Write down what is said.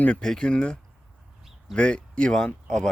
Hilmi Pekünlü ve Ivan Abay.